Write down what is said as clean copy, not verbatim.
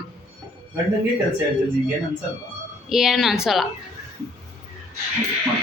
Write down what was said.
ಗಂಡಂಗೆ ಕೆಲಸ ಹೇಳ್ತೀನಿ, ನಿಂಗೆ ಏನು ಅನ್ಸಲ್ವಾ? ಏನು ಅನ್ಸಲ್ಲ.